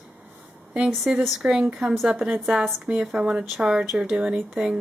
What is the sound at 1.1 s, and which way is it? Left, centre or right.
Speech, centre.